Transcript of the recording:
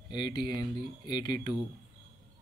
80 అయింది, 82.